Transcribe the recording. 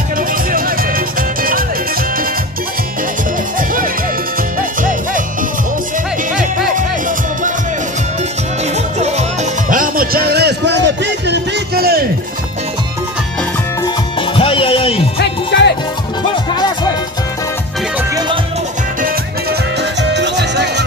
Vamos, Charles, cuando píquele, píquele. Ay, ay, ay.